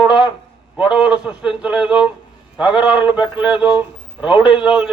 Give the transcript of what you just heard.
కూడా గొడవలు సృష్టించలేదు, తగరారులు పెట్టలేదు, రౌడీజాలు.